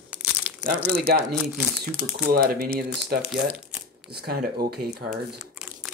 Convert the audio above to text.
Not really gotten anything super cool out of any of this stuff yet. Just kind of okay cards.